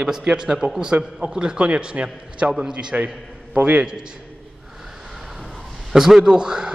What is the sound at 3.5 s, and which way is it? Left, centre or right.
Speech, right.